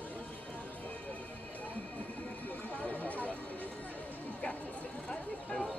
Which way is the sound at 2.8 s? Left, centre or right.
Left.